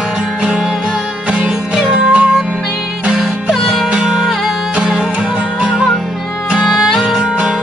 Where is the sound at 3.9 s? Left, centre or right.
Centre.